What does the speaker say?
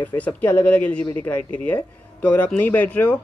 सबके अलग अलग एलिजिबिलिटी क्राइटेरिया है। तो अगर आप नहीं बैठ रहे हो।